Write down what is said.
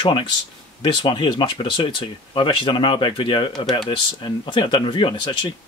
Electronics, this one here is much better suited to you. I've actually done a mailbag video about this, and I think I've done a review on this actually.